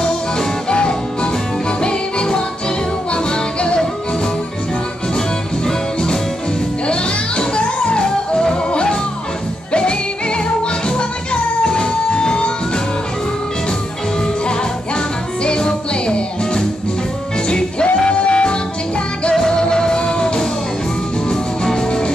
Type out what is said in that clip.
Hey, baby, want you wanna go? Oh, baby, want you wanna go? I've got myself glad to come Chicago.